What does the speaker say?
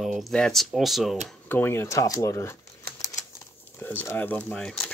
So that's also going in a Toploader because I love my